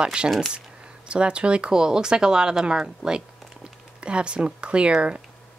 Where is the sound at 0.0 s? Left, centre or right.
Right.